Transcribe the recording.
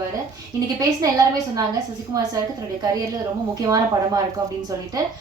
இன்னைக்கு பேசின எல்லாருமே சொன்னாங்க, சசிகுமார் சாருக்கு தன்னுடைய கரியர்ல ரொம்ப முக்கியமான படமா இருக்கும் அப்படின்னு சொல்லிட்டு.